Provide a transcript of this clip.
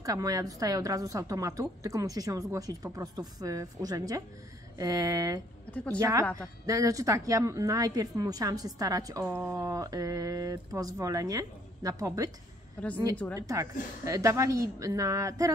Moja dostaje od razu z automatu, tylko musi się zgłosić po prostu w urzędzie. A ty po 3 latach. Znaczy tak, ja najpierw musiałam się starać o pozwolenie na pobyt. Rezydenturę. Nie, tak. Dawali na... Teraz.